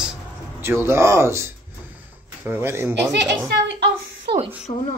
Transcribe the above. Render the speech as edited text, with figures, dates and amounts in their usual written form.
Dual doors. So it went in one Is it door. Is off voice or not?